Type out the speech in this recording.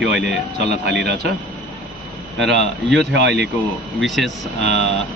त्यो अहिले चल्न थालिरहेछ। र यो थियो अहिलेको विशेष।